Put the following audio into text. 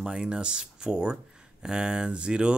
-4 and 0.